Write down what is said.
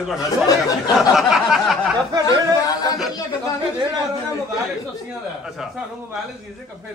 کفے 1.5 دا، موبائل 180 دا۔ اچھا۔ سانوں موبائل عزیز اے، کفے۔